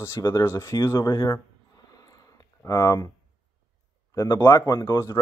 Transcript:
See that there's a fuse over here. Then the black one goes